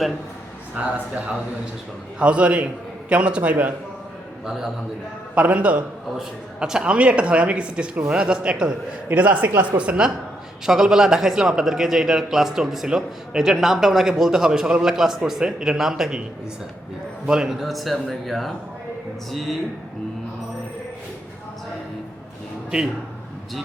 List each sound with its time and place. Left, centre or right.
2.1 s a woman's voice: centre
4.4 s a man's voice: centre
5.3 s a woman's voice: right
6.1 s a man's voice: centre
10.7 s a man's voice: centre
17.2 s a man's voice: centre